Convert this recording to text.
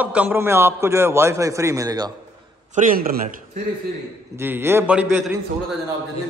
अब कमरों में आपको जो है वाईफाई फ्री मिलेगा, free internet. Free. जी, ये बड़ी बेहतरीन सहूलत है जनाब। जितने।